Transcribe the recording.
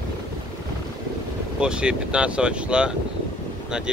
После 15 числа.